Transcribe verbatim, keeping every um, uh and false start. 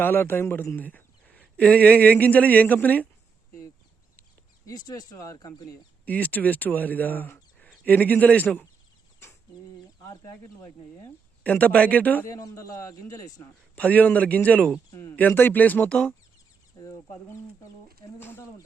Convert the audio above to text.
చాలా టైం పడుతుంది. ఏ ఏ- ఏం గింజలు, ఏం company? ఈ ఈస్ట్ వెస్ట్ వారి company. East west వారిదా? ఎన్ని గింజలు వేసినావు? ఈ ఆరు ప్యాకెట్లు పట్టినాయి. ఎంత ప్యాకెట్? పదిహేను వందల గింజలు వేసిన. పదిహేను వందల గింజలు. ఎంత ఈ ప్లేస్ మొత్తం? ఇది పది గుంటలు, ఎనిమిది గుంటలు ఉంటుంది.